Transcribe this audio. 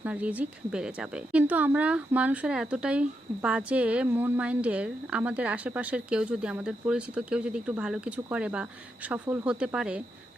রিজিক বেড়ে যাবে। কিন্তু আমরা মানুষেরা এতটাই বাজে মন মাইন্ডের, আমাদের আশেপাশের কেউ যদি, আমাদের পরিচিত কেউ যদি একটু ভালো কিছু করে বা সফল হতে পারে,